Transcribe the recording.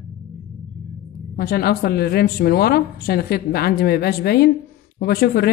عشان أوصل للرمش من ورا، عشان الخيط بقى عندي ما يبقاش باين. وبشوف الرمش.